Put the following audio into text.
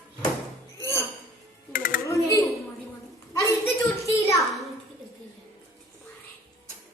ഇത് ചുറ്റിയില്ല.